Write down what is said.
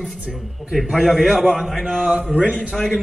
15. Okay, ein paar Jahre her, aber an einer Rallye teilgenommen.